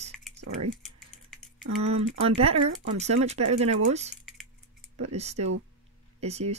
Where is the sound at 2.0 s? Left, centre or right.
Centre.